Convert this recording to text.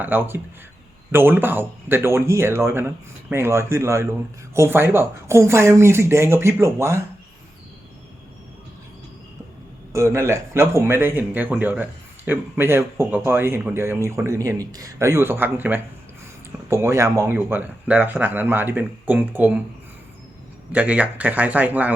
เราคิด โดนหรือเปล่า แต่โดนเหี้ยลอยพันนั้น แม่งลอยขึ้นลอยลง โคมไฟหรือเปล่า โคมไฟมันมีสีแดงกระพริบเหรอวะ เออ นั่นแหละ แล้วผมไม่ได้เห็นแค่คนเดียวด้วยไม่ใช่ผมกับพ่อที่เห็นคนเดียว ยังมีคนอื่นเห็นอีก แล้วอยู่สักพักใช่ไหม ผมก็พยายามมองอยู่ก็แหละได้ลักษณะนั้นมาที่เป็นกลมๆ หยักๆคล้ายๆไส้ข้างล่าง